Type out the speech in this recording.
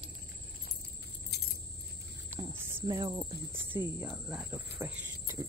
I smell and see a lot of fresh too.